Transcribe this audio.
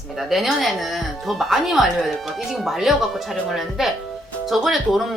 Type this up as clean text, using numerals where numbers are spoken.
내년에는 더 많이 말려야 될 것 같아요. 지금 말려갖고 촬영을 했는데 저번에 도름.